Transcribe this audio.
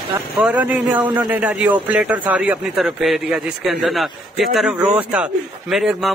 फौरन ही उन्होंने ना जी वो प्लेटर सारी अपनी तरफ फेर दिया, जिसके अंदर ना जिस तरफ रोस्ट था मेरे।